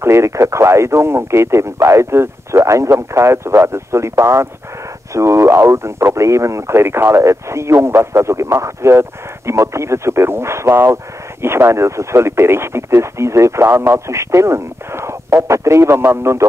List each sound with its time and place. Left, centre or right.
0.0 s speech: right